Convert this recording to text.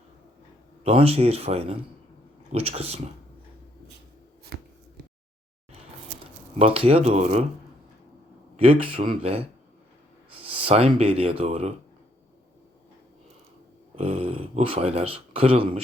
Doğanşehir fayının uç kısmı. Batıya doğru Göksun ve Saimbeyli'ye doğru bu faylar kırılmış.